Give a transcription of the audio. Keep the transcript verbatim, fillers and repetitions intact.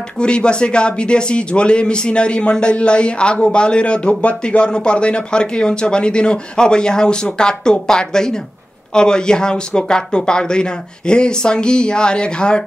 कुरी बसेका विदेशी झोले मिसनरी मण्डलीलाई आगो बालेर धुपबत्ती गर्नु पर्दैन, फर्के हुन्छ भनिदिनु। अब यहाँ उसको काटो पाक्दैन, अब यहाँ उसको काटो पाक्दैन। हे सङ्गी आर्यघाट।